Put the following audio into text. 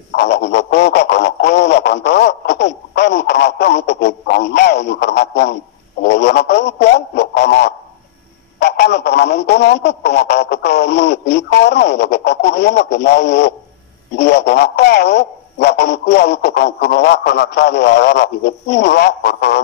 Con las bibliotecas, con la escuela, con todo. Entonces, toda la información, viste que con más de la información del gobierno provincial, lo estamos pasando permanentemente como para que todo el mundo se informe de lo que está ocurriendo, que nadie diga que no sabe. La policía, viste, con su megáfono sale a dar las directivas por todo.